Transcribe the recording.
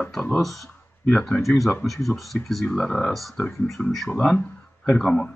Attalos, M.Ö. 160-138 yılları arasında hüküm sürmüş olan Pergamon.